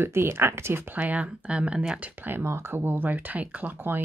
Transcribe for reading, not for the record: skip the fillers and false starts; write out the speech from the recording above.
The active player and the active player marker will rotate clockwise.